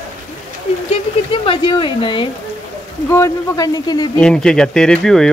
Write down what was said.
इनके भी कितने मजे हुए ना ये गोद में पकड़ने के लिए भी। इनके क्या तेरे भी हुए।